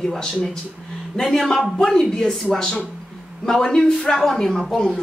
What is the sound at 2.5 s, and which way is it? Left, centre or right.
Speech, left.